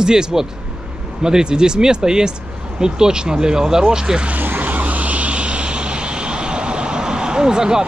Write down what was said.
Здесь вот, смотрите, здесь место есть, ну точно для велодорожки. Ну, загадка.